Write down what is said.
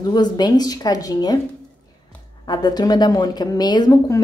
Duas bem esticadinha. A da Turma da Mônica, mesmo com